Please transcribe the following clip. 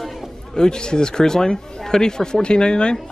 Ooh, did you see this cruise line hoodie for $14.99?